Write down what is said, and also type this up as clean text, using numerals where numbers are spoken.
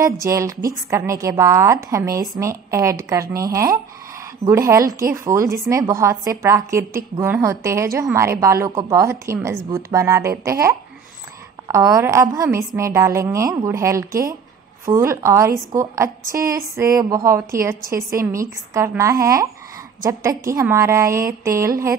Jail mix करने के बाद हमें इसमें ऐड करने हैं गुड़हल के फूल, जिसमें बहुत से प्राकृतिक गुण होते हैं जो हमारे बालों को बहुत ही मजबूत बना देते हैं। और अब हम इसमें डालेंगे गुड़हल के फूल और इसको अच्छे से, बहुत ही अच्छे से मिक्स करना है जब तक कि हमारा ये तेल है।